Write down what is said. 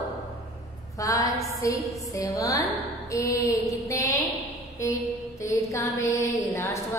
5 6 7 8। कितने? 8। तो 8 कहाँ पे है? ये लास्ट।